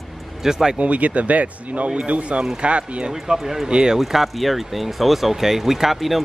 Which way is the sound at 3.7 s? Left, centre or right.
Right.